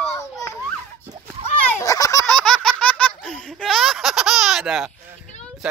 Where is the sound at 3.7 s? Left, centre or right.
Centre.